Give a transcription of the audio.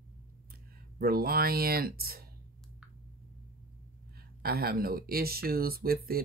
Reliant. I have no issues with it.